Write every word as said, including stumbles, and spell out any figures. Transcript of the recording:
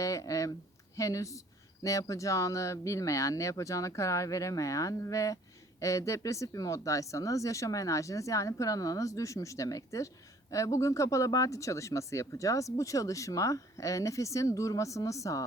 E, henüz ne yapacağını bilmeyen, ne yapacağına karar veremeyen ve e, depresif bir moddaysanız yaşam enerjiniz yani prananız düşmüş demektir. E, bugün Kapalabhati çalışması yapacağız. Bu çalışma e, nefesin durmasını sağlar.